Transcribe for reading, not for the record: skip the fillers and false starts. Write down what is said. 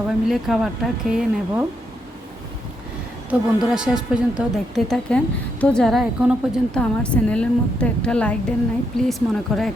সবাই মিলে খাবারটা খেয়ে নেব। তো বন্ধুরা, শেষ পর্যন্ত দেখতে থাকেন। তো যারা এখনও পর্যন্ত আমার চ্যানেলের মধ্যে একটা লাইক দেন নাই, প্লিজ মনে করে।